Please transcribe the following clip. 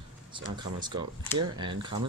So uncommons go here and commons.